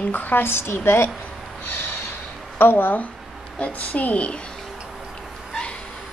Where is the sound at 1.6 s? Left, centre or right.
Left.